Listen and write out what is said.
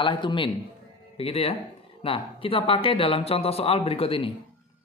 Itu min. Begitu ya. Nah, kita pakai dalam contoh soal berikut ini.